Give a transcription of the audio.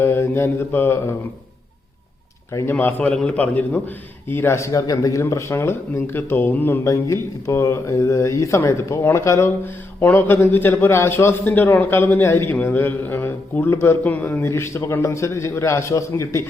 ഞാനിതിപ്പോൾ കഴിഞ്ഞ മാസഫലങ്ങളിൽ പറഞ്ഞിരുന്നു, ഈ രാശിക്കാർക്ക് എന്തെങ്കിലും പ്രശ്നങ്ങൾ നിങ്ങൾക്ക് തോന്നുന്നുണ്ടെങ്കിൽ ഇപ്പോൾ ഈ സമയത്ത് ഇപ്പോൾ ഓണമൊക്കെ നിങ്ങൾക്ക് ചിലപ്പോൾ ഒരു ആശ്വാസത്തിന്റെ ഒരു ഓണക്കാലം തന്നെ ആയിരിക്കും. അത് കൂടുതൽ പേർക്കും നിരീക്ഷിച്ചപ്പോൾ കണ്ടെന്ന് വെച്ചാൽ ഒരു ആശ്വാസം കിട്ടി.